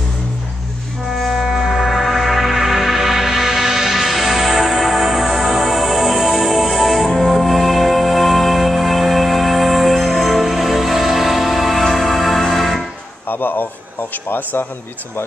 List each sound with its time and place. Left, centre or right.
1.1 s music: centre
13.3 s a sound: left
14.3 s a man's voice: left